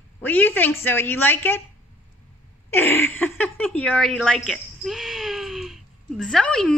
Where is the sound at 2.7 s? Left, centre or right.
Centre.